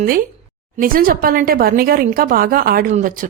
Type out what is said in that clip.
నిజం చెప్పాలంటే భరణి గారు ఇంకా బాగా ఆడి ఉండొచ్చు.